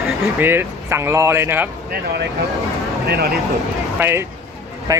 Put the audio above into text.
มีสั่งรอเลยนะครับ แน่นอนเลยครับ แน่นอนที่สุด ไป